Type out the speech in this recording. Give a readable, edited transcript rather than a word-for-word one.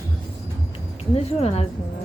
Ni suna na.